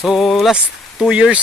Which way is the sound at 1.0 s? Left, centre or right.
Centre.